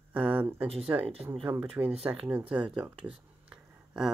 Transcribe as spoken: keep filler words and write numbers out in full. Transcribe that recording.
Um, and she certainly didn't come between the second and third Doctors.